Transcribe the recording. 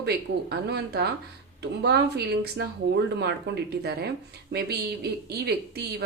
ಬೇಕು ಅನ್ನುವಂಥ ತುಂಬ ಫೀಲಿಂಗ್ಸ್ನ ಹೋಲ್ಡ್ ಮಾಡ್ಕೊಂಡು ಇಟ್ಟಿದ್ದಾರೆ. ಮೇ ಬಿ ಈ ವ್ಯಕ್ತಿ.